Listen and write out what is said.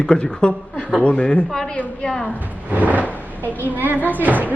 여기까지 가? 뭐네? 발이 여기야. 애기는 사실 지금.